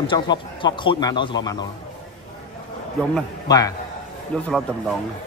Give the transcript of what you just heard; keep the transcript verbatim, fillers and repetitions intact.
ចង់ធ្លាប់ធ្លាប់ខូចប៉ុន្មានដងសន្លប់ប៉ុន្មានដង ខ្ញុំណា បាទ ខ្ញុំស្លាប់តែម្ដង។